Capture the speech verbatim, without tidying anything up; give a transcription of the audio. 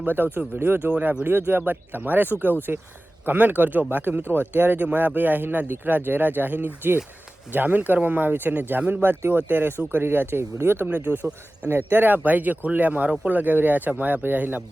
બતાવું છું. વિડીયો જોવો અને આ વિડીયો જોયા બાદ તમારે શું કહેવું છે કમેન્ટ કરજો. બાકી મિત્રો, અત્યારે જે માયાભાઈ આહિરના દીકરા જયરાજ આહિરની જે જામીન કરવામાં આવી છે અને જામીન બાદ તેઓ અત્યારે શું કરી રહ્યા છે એ વિડીયો તમને જોશો. અને અત્યારે આ ભાઈ જે ખુલ્લેઆમ આરોપો લગાવી રહ્યા છે માયાભાઈ આહિરના.